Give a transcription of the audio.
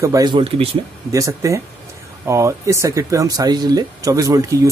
22 volt के बीच में दे सकते हैं। और इस सर्किट पे हम सारी चीज़ें 24 वोल्ट की यूज़।